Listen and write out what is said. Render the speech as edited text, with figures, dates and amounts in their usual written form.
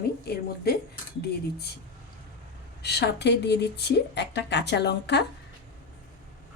আমি এর মধ্যে দিয়ে দিচ্ছি। সাথে দিয়ে দিচ্ছি একটা কাঁচা লঙ্কা।